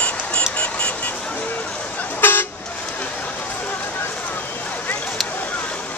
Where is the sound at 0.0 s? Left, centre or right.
Left.